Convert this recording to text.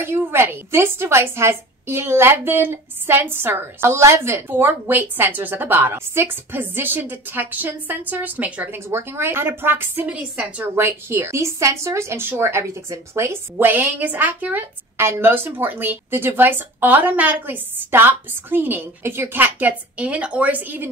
Are you ready? This device has 11 sensors. 11. 4 weight sensors at the bottom, 6 position detection sensors to make sure everything's working right, and a proximity sensor right here. These sensors ensure everything's in place, weighing is accurate, and most importantly, the device automatically stops cleaning if your cat gets in or is even